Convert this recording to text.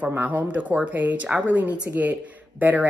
For my home decor page. I really need to get better.